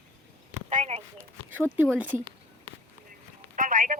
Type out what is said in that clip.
তাই নাকি? সত্যি বলছি। তোমার বাড়িটা?